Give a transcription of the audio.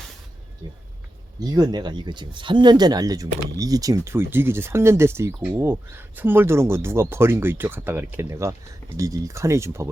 이거 내가 이거 지금 3년 전에 알려준 거예요. 이게 지금 이게 3년 됐어. 이거 선물 들어온 거 누가 버린 거 이쪽 갖다가 이렇게 내가 이게 이 칸에 좀 봐봐.